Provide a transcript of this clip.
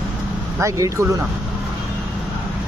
भाई, गेट खोलो ना।